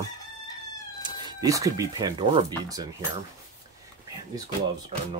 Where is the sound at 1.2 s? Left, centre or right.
Centre.